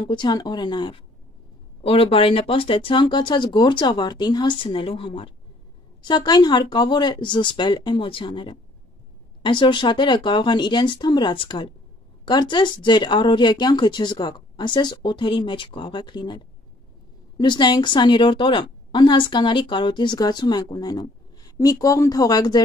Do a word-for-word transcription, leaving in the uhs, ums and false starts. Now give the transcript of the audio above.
Ցանկության օր է նաև։ Օրը բարենպաստ է ցանկացած գործ ավարտին հասցնելու համար։ Սակայն հարկավոր է զսպել էմոցիաները։ Այսօր շատերը կարող են իրենց թմրած զգալ։ Կարծես ձեր առօրյա կյանքը չզգաք, ասես օդերի մեջ կարող եք լինել։ Լուսնային քսաներորդ օրը անհասկանալի կարոտի զգացում ենք ունենում։ Մի կողմ թողեք ձեր։